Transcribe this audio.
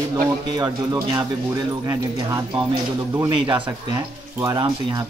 लोगों के और जो लोग यहाँ पे बूढ़े लोग हैं जिनके हाथ पाँव में जो लोग दूर नहीं जा सकते हैं वो आराम से यहाँ।